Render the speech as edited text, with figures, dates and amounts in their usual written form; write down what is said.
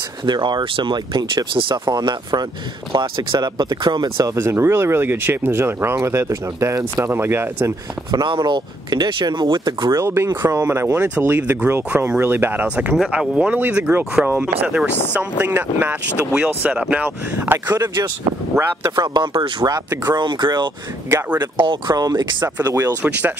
There are some like paint chips and stuff on that front plastic setup, but the chrome itself is in really, really good shape and there's nothing wrong with it. There's no dents, nothing like that. It's in phenomenal condition. With the grill being chrome, and I wanted to leave the grill chrome really bad. I was like, I want to leave the grill chrome so that there was something that matched the wheel setup. Now, I could have just wrapped the front bumpers, wrapped the chrome grill, got rid of all chrome except for the wheels, which that